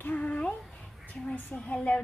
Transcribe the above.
Kai, do you want to say hello?